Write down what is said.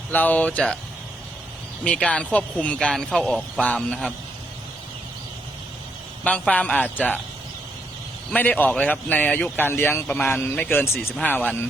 เราจะ มีการควบคุมการเข้าออกฟาร์มนะครับ บางฟาร์มอาจจะ ไม่ได้ออกเลยครับ ในอายุการเลี้ยงประมาณไม่เกิน 45 วัน